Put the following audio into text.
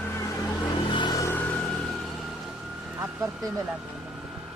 അപ്പുറത്തേമേലാണ് തോന്നുന്നു.